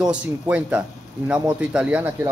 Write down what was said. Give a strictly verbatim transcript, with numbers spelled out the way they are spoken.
doscientos cincuenta, una moto italiana que la